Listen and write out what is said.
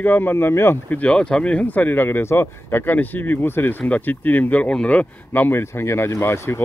가 만나면 그죠? 자매 형살이라 그래서 약간의 시비 구설이 있습니다. 쥐띠님들 오늘은 나무에 참견하지 마시고.